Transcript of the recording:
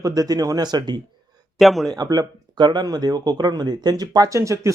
पद्धतीने होण्यासाठी, त्यामुळे आपल्या करडांमध्ये व कोकरांमध्ये त्यांची पाचनशक्ती.